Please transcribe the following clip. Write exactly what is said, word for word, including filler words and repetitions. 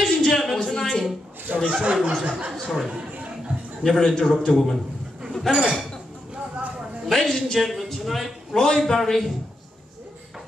Ladies and gentlemen, Was tonight. eating. Sorry, sorry, Rosa. Sorry. Never interrupt a woman. Anyway, ladies and gentlemen, tonight, Roy Barry.